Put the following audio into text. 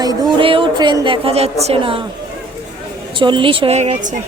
দূরেও ট্রেন দেখা যাচ্ছে না, 40 হয়ে গেছে।